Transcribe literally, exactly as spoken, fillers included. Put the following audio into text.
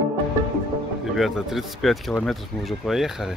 Ребята, тридцать пять километров мы уже проехали.